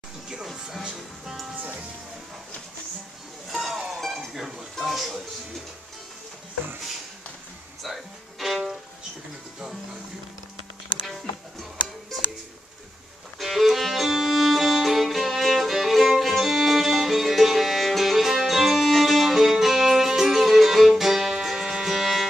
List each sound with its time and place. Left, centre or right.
1.3 s music: centre
1.6 s music: right
3.4 s music: centre
4.3 s a sound: centre
7.8 s music: centre
13.4 s music: centre